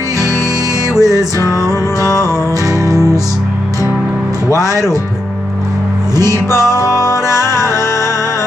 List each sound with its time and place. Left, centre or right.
0.9 s music: right
2.0 s music: left
6.7 s music: left